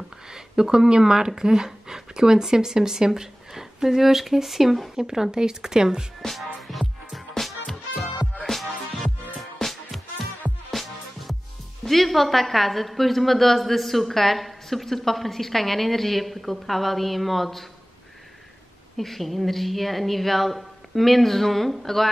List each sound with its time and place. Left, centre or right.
0.3 s speech: right
6.2 s music: centre
8.5 s music: centre
11.8 s a woman's voice: centre
18.9 s a woman's voice: centre